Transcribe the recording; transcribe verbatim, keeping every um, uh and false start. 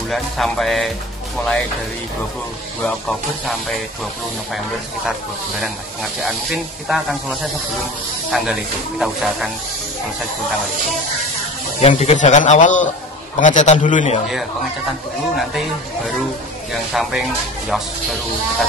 Bulan sampai mulai dari dua puluh dua Oktober sampai dua puluh November, sekitar dua bulanan, Mas, pengerjaan. Mungkin kita akan selesai sebelum tanggal itu, kita usahakan selesai sebelum tanggal itu. Yang dikerjakan awal pengecatan dulu ini ya? Iya, pengecatan dulu, nanti baru yang samping kios baru kita.